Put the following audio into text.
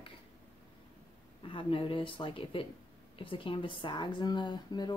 I have noticed, like, if the canvas sags in the middle,